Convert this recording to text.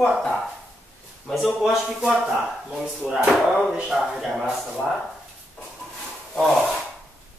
Picotar. Mas eu gosto de picotar. Não misturar não, deixar a argamassa lá. Ó.